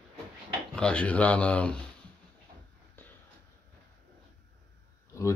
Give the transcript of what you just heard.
Ca și hrană. Lui.